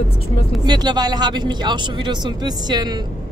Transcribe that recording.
Mittlerweile habe ich mich auch schon wieder so ein bisschen